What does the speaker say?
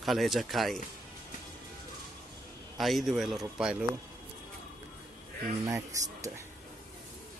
కలేజకాయ 5,000 రూపాయలు. నెక్స్ట్.